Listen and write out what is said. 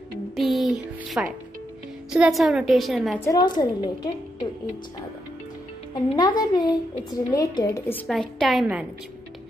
B5. So that's how notation and maths are also related to each other. Another way it's related is by time management.